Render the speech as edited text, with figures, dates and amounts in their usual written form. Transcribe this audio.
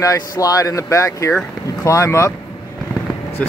Nice slide in the back here. You climb up. It's a